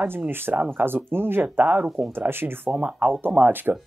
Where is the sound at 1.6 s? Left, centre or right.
Right.